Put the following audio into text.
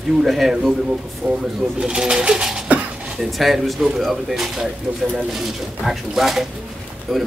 You would have had a little bit more performance, a little bit more intangibles, a little bit of other things, like, you know what I'm saying, nothing to do with your actual rapping. It would have